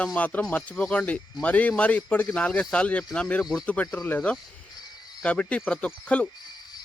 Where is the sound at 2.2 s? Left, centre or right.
Centre.